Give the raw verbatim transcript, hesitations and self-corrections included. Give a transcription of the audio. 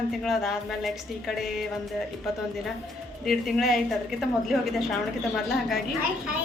ಒಂದು ತಿಂಗಳು ಅದಾದ್ಮೇಲೆ ನೆಕ್ಸ್ಟ್ ಈ ಕಡೆ ಒಂದು ಇಪ್ಪತ್ತೊಂದು ದಿನ, ದೀಡ್ ತಿಂಗಳೇ ಆಯ್ತು. ಅದಕ್ಕಿಂತ ಮೊದಲೇ ಹೋಗಿದ್ದೆ, ಶ್ರಾವಣಕ್ಕಿಂತ ಮೊದಲು. ಹಾಗಾಗಿ.